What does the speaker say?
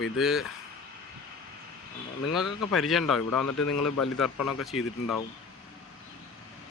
ഇത് നിങ്ങൾക്കൊക്കെ പരിചയം ഉണ്ടാവും. ഇവിടെ വന്നിട്ട് നിങ്ങൾ ബലിതർപ്പണമൊക്കെ ചെയ്തിട്ടുണ്ടാവും.